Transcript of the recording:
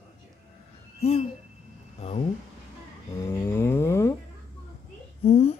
Au.